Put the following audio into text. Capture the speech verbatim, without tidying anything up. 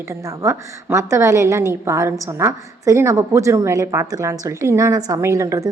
இருந்தாவ மற்ற வேலையெல்லாம் நீ பாருன்னு சொன்னால், சரி நம்ம பூஜை ரூம் வேலையை பார்த்துக்கலான்னு சொல்லிட்டு என்னென்ன சமையலுன்றது.